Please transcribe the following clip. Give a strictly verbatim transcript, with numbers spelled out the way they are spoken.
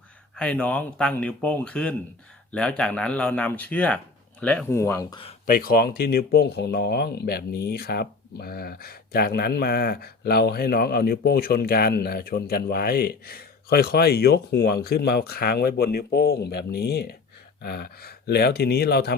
ให้น้องตั้งนิ้วโป้งขึ้น แล้วจากนั้นเรานำเชือกและห่วงไปคล้องที่นิ้วโป้งของน้องแบบนี้ครับมาจากนั้นมาเราให้น้องเอานิ้วโป้งชนกันนะชนกันไว้ ค่อยๆยกห่วงขึ้นมาค้างไว้บนนิ้วโป้งแบบนี้อ่าแล้วทีนี้เราทำ